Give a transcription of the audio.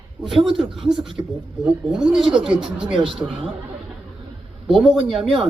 팬분들은 항상 그렇게 뭐 먹는지가 그렇게 궁금해 하시더라. 뭐 먹었냐면.